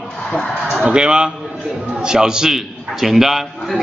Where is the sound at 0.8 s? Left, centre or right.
Centre.